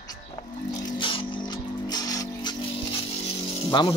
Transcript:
Vamos.